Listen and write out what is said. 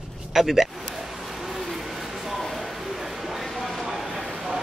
I'll be back.